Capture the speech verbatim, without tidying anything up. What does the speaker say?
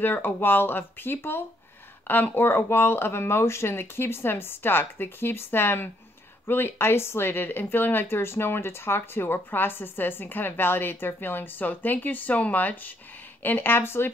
A wall of people um, or a wall of emotion that keeps them stuck, that keeps them really isolated and feeling like there's no one to talk to or process this and kind of validate their feelings. So thank you so much, and absolutely.